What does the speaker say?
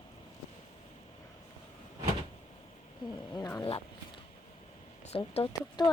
นอนหลับ สิงโตทุกตัว